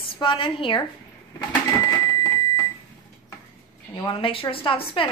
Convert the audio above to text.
Spun in here. And you want to make sure it stops spinning.